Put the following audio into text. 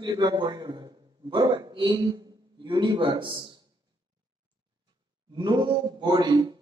Black body, बरोबर? In universe no body.